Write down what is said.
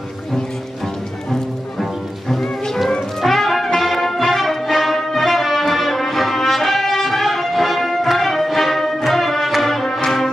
(no speech)